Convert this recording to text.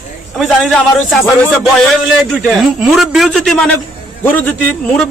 আমি জানি যে আমার ওই চাচা রয়েছে বয়স, মুরব্বিও যদি মানে গরু যদি মুরব্বি।